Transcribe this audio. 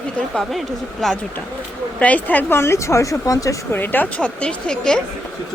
ভিতরে পাবেন। এটা হচ্ছে প্লাজোটা, প্রাইস থাকবে অনলি 650 করে। এটাও 36 থেকে।